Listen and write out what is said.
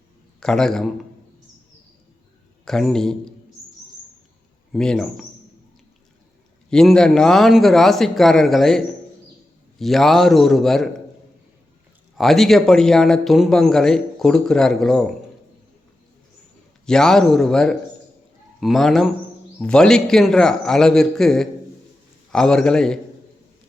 கடகம், கன்னி, மீனம். இந்த 4 ராசிக்காரர்களை யார் ஒருவர் அதிகப்படியான துன்பங்களை கொடுக்கிறார்களோ, யார் ஒருவர் மனம் வலிக்கின்ற அளவிற்கு அவர்களை